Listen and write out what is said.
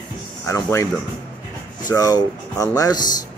I don't blame them. So unless